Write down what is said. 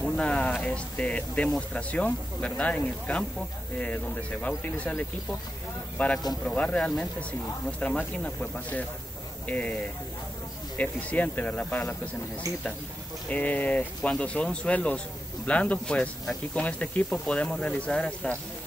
Una demostración, ¿verdad?, en el campo donde se va a utilizar el equipo para comprobar realmente si nuestra máquina pues va a ser eficiente, ¿verdad?, para lo que se necesita. Cuando son suelos blandos, pues aquí con este equipo podemos realizar hasta